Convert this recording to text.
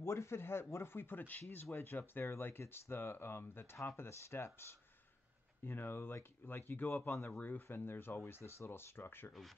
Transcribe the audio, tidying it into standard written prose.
What if it had? What if we put a cheese wedge up there, like it's the top of the steps? You know, like you go up on the roof and there's always this little structure. Oh,